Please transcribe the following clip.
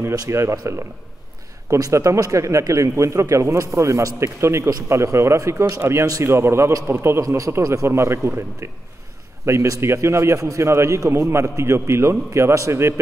Universidad de Barcelona. Constatamos que en aquel encuentro que algunos problemas tectónicos y paleogeográficos habían sido abordados por todos nosotros de forma recurrente. La investigación había funcionado allí como un martillo pilón que a base de